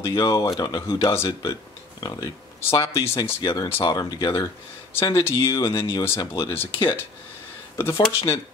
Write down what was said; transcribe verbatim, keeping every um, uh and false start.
D O, I don't know who does it, but you know, they slap these things together and solder them together, send it to you, and then you assemble it as a kit. But the fortunate